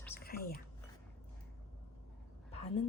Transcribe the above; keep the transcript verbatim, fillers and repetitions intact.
카이야. 반은.